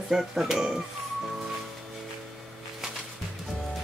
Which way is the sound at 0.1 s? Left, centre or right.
Centre.